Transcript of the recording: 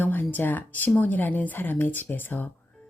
환자 시몬이라는 사람의 집에서